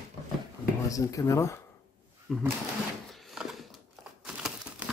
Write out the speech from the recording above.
نوازن الكاميرا.